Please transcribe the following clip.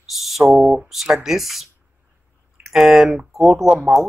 So select this and go to a mouse.